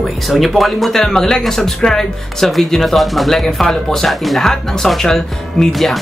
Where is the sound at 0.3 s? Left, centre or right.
Centre.